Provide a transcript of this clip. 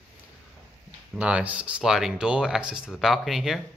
Nice sliding door, access to the balcony here.